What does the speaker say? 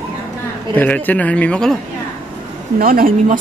Pero este no es el mismo color. No, no es el mismo.